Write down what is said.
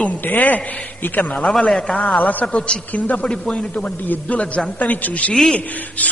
ఉంటే ఇక నడవలేక అలసటొచ్చి కింద పడిపోయినటువంటి ఎద్దుల జంటని చూసి.